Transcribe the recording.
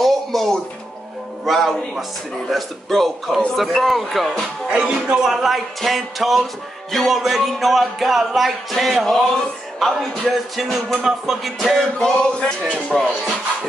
Almost. Ride with my city, that's the bro code. It's the bro code. Hey, you know I like 10 toes. You already know I got like 10 hoes. I be just chilling with my fucking 10 bros. 10 bros.